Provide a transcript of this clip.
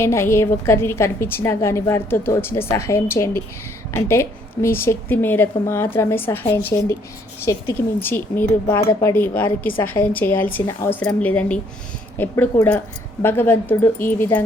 ఏ ఒక్కరిని కనిపించినా కానీ వారితో తోచిన సహాయం చేయండి. అంటే మీ శక్తి మేరకు మాత్రమే సహాయం చేయండి. శక్తికి మించి మీరు బాధపడి వారికి సహాయం చేయాల్సిన అవసరం లేదండి. ఎప్పుడు కూడా భగవంతుడు ఈ విధంగా.